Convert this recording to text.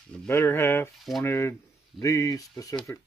The better half wanted these specific